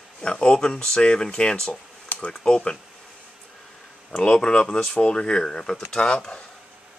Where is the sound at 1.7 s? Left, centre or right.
Left.